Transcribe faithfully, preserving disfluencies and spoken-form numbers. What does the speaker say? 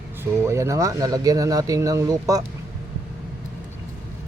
So ayan na nga, nalagyan na natin ng lupa.